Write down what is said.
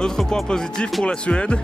Autre point positif pour la Suède,